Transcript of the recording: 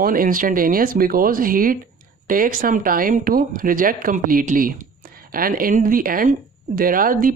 Non-instantaneous because heat takes some time to reject completely, and in the end there are the